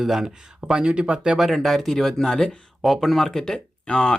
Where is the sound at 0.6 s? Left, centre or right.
Right.